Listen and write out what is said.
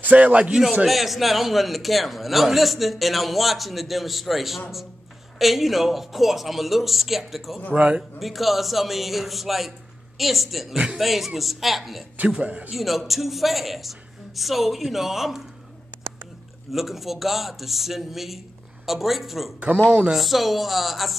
Say it like you say it. Last night I'm running the camera, and I'm listening, and I'm watching the demonstrations. And, you know, of course, I'm a little skeptical. Right. Because, I mean, it was like instantly things was happening. Too fast. You know, too fast. So, you know, I'm looking for God to send me a breakthrough. Come on now. So I